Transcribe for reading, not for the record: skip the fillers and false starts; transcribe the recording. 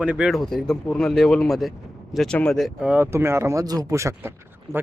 Bed होते एकदम पूर्ण लेवलमध्ये, ज्याच्यामध्ये तुम्ही आरामात झोपू शकता. बाकी.